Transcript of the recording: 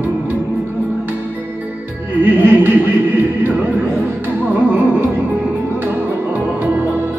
이별의 멍인가.